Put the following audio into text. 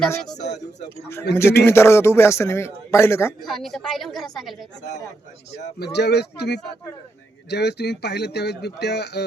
म्हणजे तुम्ही दरवाजात उभे असताना मी पाहिलं का? हा, मी तर पाहिलं, घरात सांगायला जायचं. मग ज्यावेळेस तुम्ही पाहिलं त्यावेळेस बिबट्या.